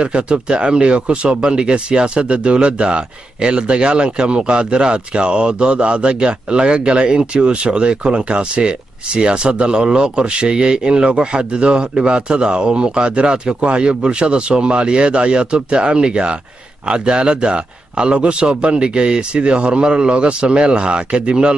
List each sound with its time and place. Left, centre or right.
0.0 s speech: right